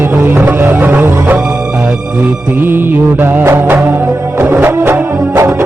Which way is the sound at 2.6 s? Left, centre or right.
Right.